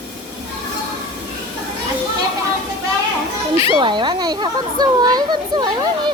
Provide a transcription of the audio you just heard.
คนสวยว่าไงคะคนสวย คนสวยว่าไง